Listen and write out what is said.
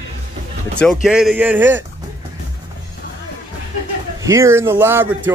It's okay to get hit. Here in the laboratory.